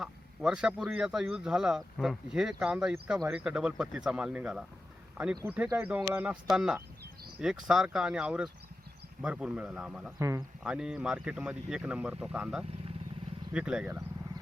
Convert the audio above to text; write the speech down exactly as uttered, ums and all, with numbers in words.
वर्षापूर्वी याचा यूज झाला तर हे कांदा इतका भारी का डबल पत्तीचा माल निघाला आणि कुठे काही डोंगळा नसताना एक सारखा आणि आवरेज भरपूर मिळाला आम्हाला हम्म. आणि मार्केटमध्ये एक नंबर तो कांदा विकला गेला.